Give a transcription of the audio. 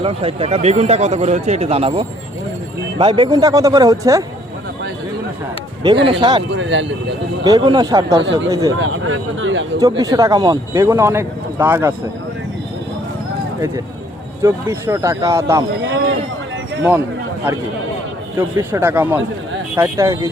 60 টাকা। বেগুনটা কত করে হচ্ছে এটা জানাবো। ভাই, বেগুনটা কত করে হচ্ছে? বেগুনও 60। বেগুনও 60 দর্শক, এই যে 2400 টাকা মন। বেগুনে অনেক দাগ আছে। এই যে 2400 টাকা দাম মন আর কি, 2400 টাকা মন, 60 টাকা কেজি।